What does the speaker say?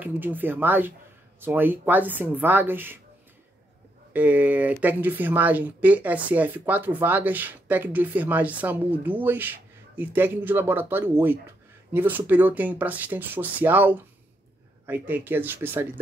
De enfermagem, são aí quase 100 vagas. Técnico de enfermagem PSF, 4 vagas. Técnico de enfermagem SAMU, 2 e técnico de laboratório, 8. Nível superior tem para assistente social. Aí tem aqui as especialidades.